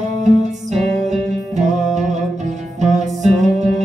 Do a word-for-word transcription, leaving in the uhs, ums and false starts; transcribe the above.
سول فا مي فا سول.